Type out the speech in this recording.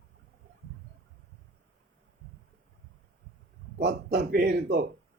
కొత్త పేరుతో.